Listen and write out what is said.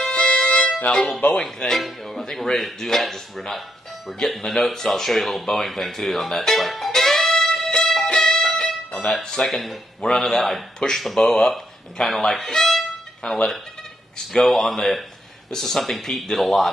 Now a little bowing thing, I think we're ready to do that, just we're getting the notes, so I'll show you a little bowing thing too on that. Like, on that second run of that, I push the bow up and kind of let it go on the, this is something Pete did a lot.